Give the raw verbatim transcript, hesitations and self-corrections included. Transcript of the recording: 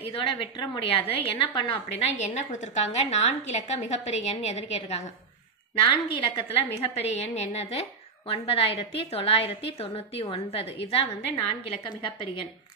இதோட விட்டுற முடியாது. என்ன பண்ணோம் அப்படின்னா இங்கே என்ன கொடுத்துருக்காங்க, நான்கு இலக்க மிகப்பெரிய எண் எதுன்னு கேட்டிருக்காங்க. நான்கு இலக்கத்தில் மிகப்பெரிய எண் என்னது? ஒன்பதாயிரத்தி தொள்ளாயிரத்தி தொண்ணூற்றி ஒன்பது. இதுதான் வந்து நான்கு இலக்க மிகப்பெரிய எண்.